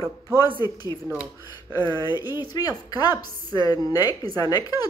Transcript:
Pozitivno. I Three of Cups, za neke od